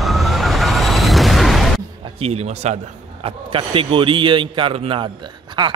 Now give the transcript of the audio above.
Aqui ele, moçada. A categoria encarnada.